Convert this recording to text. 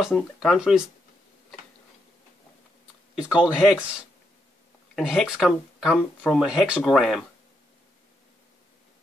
Countries, it's called hex, and hex come from a hexagram.